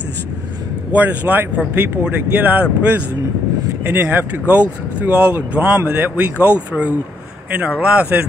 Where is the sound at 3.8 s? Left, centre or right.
Right.